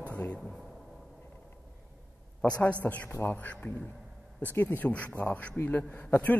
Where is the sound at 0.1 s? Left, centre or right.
Left.